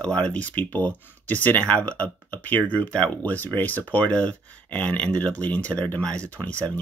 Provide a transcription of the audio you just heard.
A lot of these people just didn't have a peer group that was very supportive and ended up leading to their demise at 27